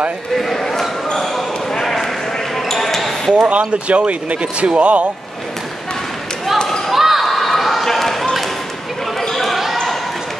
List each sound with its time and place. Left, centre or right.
0.4 s basketball bounce: centre
3.4 s speech: right
6.9 s basketball bounce: centre
7.2 s a sound: centre
7.8 s run: centre
9.3 s basketball bounce: centre